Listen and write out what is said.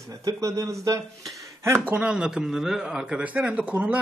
Tıkladığınızda hem konu anlatımları arkadaşlar hem de konular.